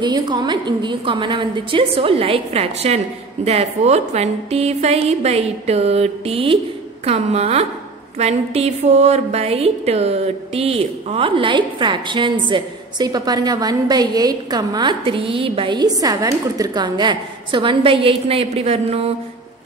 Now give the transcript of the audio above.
இங்கேயும் காமன், இங்கேயும் காமனாக வந்துச்சு. So like fraction. Therefore 25 by 30 comma 24 by 30 are like fractions. So இப்போ பாருங்க, 1 by 8 comma 3 by 7 கொடுத்துருக்காங்க. ஸோ 1 by 8னா எப்படி வரணும்?